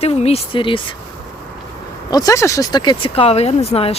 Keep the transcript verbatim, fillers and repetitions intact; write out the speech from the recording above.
Ти в місті ріс. Оце ще щось таке цікаве, я не знаю.